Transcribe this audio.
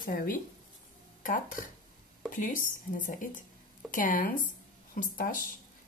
تساوي 4 plus، هنا زائد 15، 15.